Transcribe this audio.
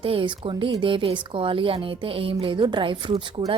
వేసుకోండి. ఇదే వేసుకోవాలి అని అయితే ఏం లేదు, డ్రై ఫ్రూట్స్ కూడా.